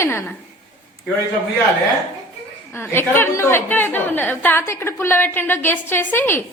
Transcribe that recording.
నాన్న. ఇగో ఇట్లా ముయ్యాలి. ఎక్కడ నువ్వు ఎక్కడ తాత ఎక్కడ పుల్ల పెట్టిండో గెస్ట్ చేసి.